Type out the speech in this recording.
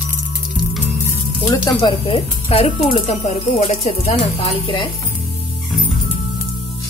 உளுத்தம் பருப்பு, கருப்பு உளுத்தம் பருப்பு உடைச்சது தான் நான் தாளிக்கிறேன்.